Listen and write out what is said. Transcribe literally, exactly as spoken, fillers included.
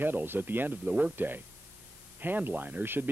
Kettles at the end of the workday. Hand liners should be